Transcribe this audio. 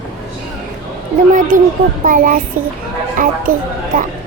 Dumating po pala si Ate.